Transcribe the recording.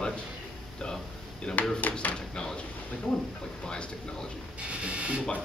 Duh. You know, we were focused on technology. Like no one like buys technology. Okay? People buy.